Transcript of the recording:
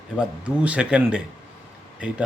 এবার 2 সেকেন্ডে এইটা।